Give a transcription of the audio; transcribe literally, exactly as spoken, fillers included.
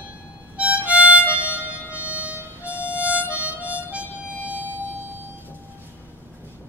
(no speech)